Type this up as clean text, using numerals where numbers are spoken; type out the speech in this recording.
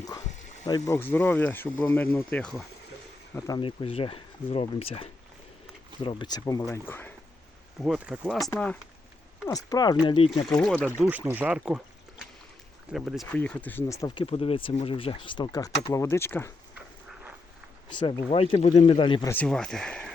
Дай Бог здоров'я, щоб було мирно, тихо. А там якось вже зробимося. Зробиться помаленьку. Погодка класна. А справжня літня погода, душно, жарко. Треба десь поїхати ще на ставки подивитися, може, вже в ставках тепла водичка. Все, бувайте, будемо далі працювати.